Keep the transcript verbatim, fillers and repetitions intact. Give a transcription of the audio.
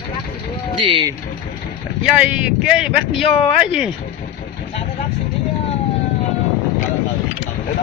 Gì? Dây cái bắt vô ấy gì?